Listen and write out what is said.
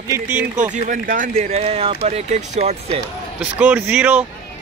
अपनी टीम को जीवन दान दे रहे हैं यहाँ पर एक एक शॉट से। तो स्कोर 0।